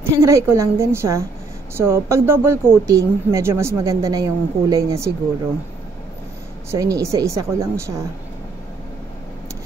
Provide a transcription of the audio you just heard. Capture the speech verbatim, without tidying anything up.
Tinry ko lang din siya. So, pag double coating, medyo mas maganda na yung kulay niya siguro. So, iniisa-isa ko lang siya.